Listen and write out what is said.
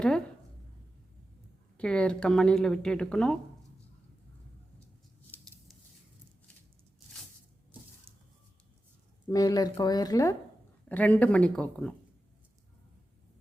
கீழே இருக்க மணியில் விட்டு எடுக்கணும். மேலே இருக்க ஒயரில் 2 மணி கோக்கணும்.